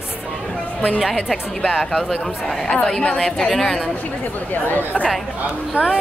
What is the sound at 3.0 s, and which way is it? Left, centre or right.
Speech, left.